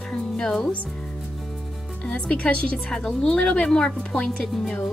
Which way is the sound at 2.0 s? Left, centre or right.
Left.